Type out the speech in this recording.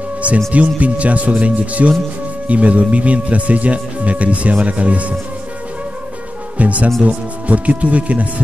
Sentí un pinchazo de la inyección y me dormí mientras ella me acariciaba la cabeza, pensando por qué tuve que nacer.